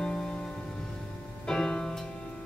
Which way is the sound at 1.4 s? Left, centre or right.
Centre.